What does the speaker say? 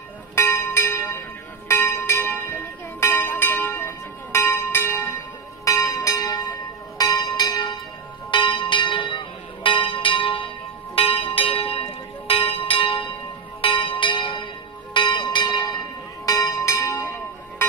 Tiene que entrar la policía y se queda.